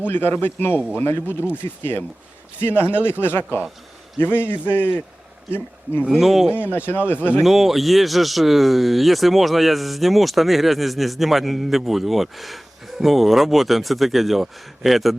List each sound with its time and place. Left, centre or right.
0.0 s speech: left
6.0 s speech: centre
6.7 s speech: left
7.4 s speech: centre